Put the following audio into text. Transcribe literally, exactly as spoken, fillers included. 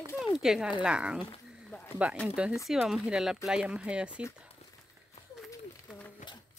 Mm, qué galán. Va, entonces sí vamos a ir a la playa más allácito.